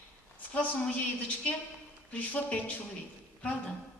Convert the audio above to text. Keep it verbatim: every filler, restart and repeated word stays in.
З класу моєї дочки прийшло п'ять чоловік, правда?